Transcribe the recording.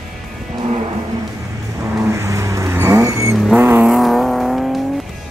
(no speech)